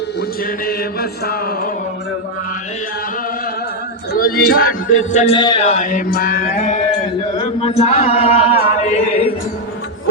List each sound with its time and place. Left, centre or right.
0.2 s chant: left
4.1 s chant: left